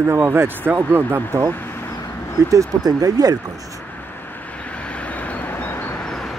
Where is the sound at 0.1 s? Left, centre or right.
Right.